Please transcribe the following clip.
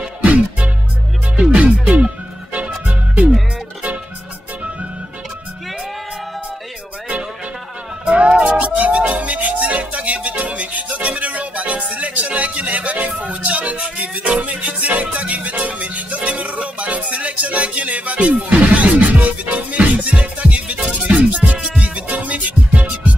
Give it to me, selector, give it to me. Just give me the robot selection like you never before. Trouble, give it to me, selector, give it to me. Just give me the robot selection like you never before. Give it to me, selector, give it to me. Give it to me.